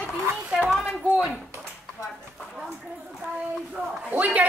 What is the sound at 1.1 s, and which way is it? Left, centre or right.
Speech, centre.